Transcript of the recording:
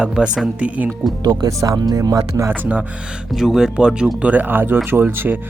বাসন্তী in কুত্তোকে সামনে মত নাচনা যুগের পর যুগ ধরে আজও চলছে।